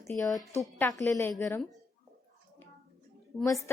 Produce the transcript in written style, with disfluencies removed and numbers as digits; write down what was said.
तूप टाकलेलं आहे गरम. मस्त.